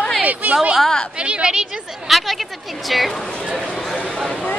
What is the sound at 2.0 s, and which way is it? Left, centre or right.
A woman's voice, centre.